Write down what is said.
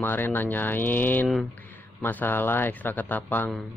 Kemarin nanyain masalah ekstra ketapang.